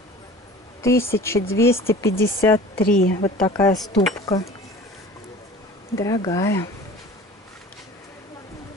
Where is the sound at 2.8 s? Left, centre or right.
Left.